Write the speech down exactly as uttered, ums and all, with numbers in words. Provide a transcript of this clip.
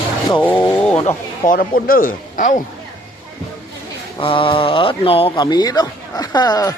โอ้ดอกพอตะปุ่นเด้อเอา เออนอก็มีเนาะ.